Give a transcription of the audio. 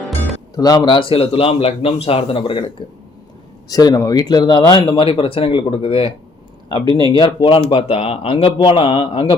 துலாம் ராசியில் துலாம் லக்னம் சார்ந்த நபர்களுக்கு, சரி நம்ம வீட்டில் இருந்தால் தான் இந்த மாதிரி பிரச்சனைகள் கொடுக்குது அப்படின்னு எங்கேயாவது போகலான்னு பார்த்தா அங்கே போனால் அங்கே